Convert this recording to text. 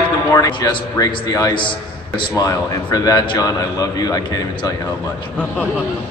In the morning, just breaks the ice, a smile. And for that, John, I love you. I can't even tell you how much.